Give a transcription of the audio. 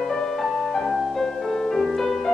(no speech)